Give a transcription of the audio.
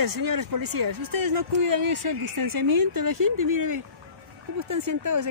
Señores policías, ustedes no cuidan eso, el distanciamiento, la gente, mire, cómo están sentados.